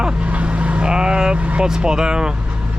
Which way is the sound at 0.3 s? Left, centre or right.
Right.